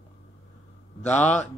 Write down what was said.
Da.